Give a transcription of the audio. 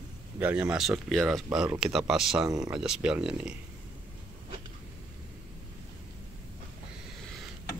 Belnya masuk biar baru kita pasang adjust belnya nih.